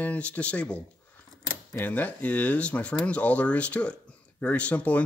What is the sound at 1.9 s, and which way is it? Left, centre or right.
Speech, left.